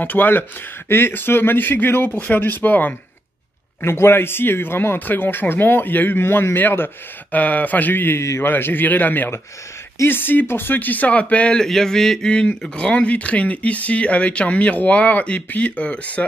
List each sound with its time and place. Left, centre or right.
0.0 s speech: left
3.8 s speech: left
8.2 s a man's voice: left
8.5 s speech: left
11.6 s speech: centre